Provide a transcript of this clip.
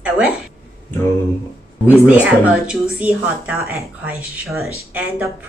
At where? We stay at a juicy hotel at Christchurch, and the